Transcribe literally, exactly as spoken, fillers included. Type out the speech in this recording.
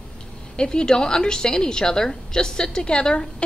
If you don't understand each other, just sit together.